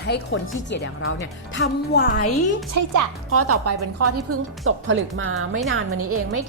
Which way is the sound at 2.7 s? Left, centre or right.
Right.